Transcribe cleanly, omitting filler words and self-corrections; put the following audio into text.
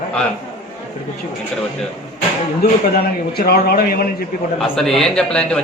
ఇక్కడికి వచ్చి ఇక్కడ వచ్చారు. ఎందుకు ప్రధానంగా వచ్చి రావడం ఏమని చెప్పి కొట్టారు? అసలు ఏం చెప్పలేండి.